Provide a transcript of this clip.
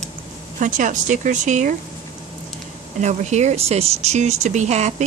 Punch out stickers here. And over here it says choose to be happy.